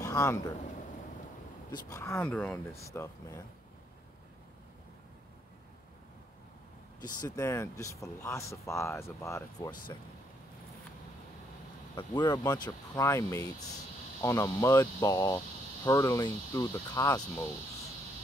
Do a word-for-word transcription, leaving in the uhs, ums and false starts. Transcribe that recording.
Ponder. Just ponder on this stuff, man. Just sit there and just philosophize about it for a second. Like we're a bunch of primates on a mud ball hurtling through the cosmos.